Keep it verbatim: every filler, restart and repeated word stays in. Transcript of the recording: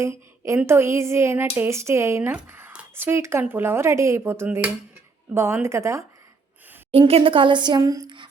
ఎంతో ఈజీ అయినా టేస్టీ అయినా sweet corn pulao ready అయిపోతుంది. బాగుంది కదా? ఇంకెందుకు ఆలస్యం?